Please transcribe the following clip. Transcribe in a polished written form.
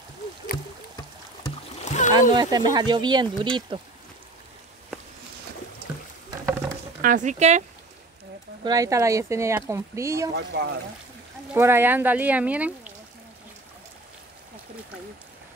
Ah, no, este me salió bien durito. Así que por ahí está la Yesenia ya con frío. Por allá anda Lía, miren.